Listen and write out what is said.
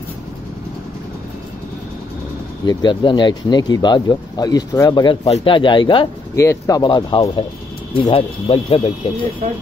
ये गर्दन ऐंठने की बात जो, और इस तरह बगैर पलटा जाएगा, ये इतना बड़ा घाव है इधर बैठे बैठे।